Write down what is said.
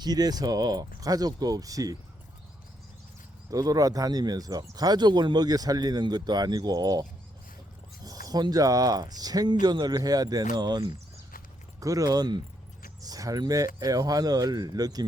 길에서 가족도 없이 떠돌아다니면서 가족을 먹여 살리는 것도 아니고 혼자 생존을 해야 되는 그런 삶의 애환을 느낍니다.